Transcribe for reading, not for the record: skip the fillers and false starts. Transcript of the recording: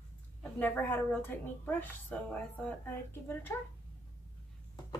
I've never had a Real Technique brush, so I thought I'd give it a try.